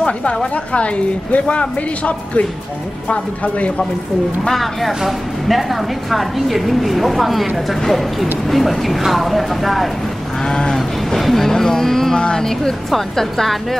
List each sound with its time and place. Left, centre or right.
0.0 s a woman's voice: left
4.5 s speech: centre
10.4 s sheep: left
11.1 s speech: centre
12.2 s sheep: left
13.1 s speech: centre